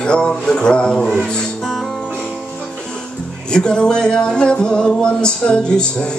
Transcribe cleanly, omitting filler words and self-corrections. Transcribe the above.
On the crowds. You got away, I never once heard you say.